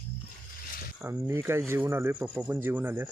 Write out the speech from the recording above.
मी काय जेवून आलो आहे, पप्पा पण जेवून आल्यात.